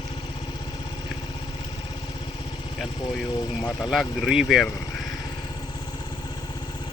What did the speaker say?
Yan po yung Matalag River.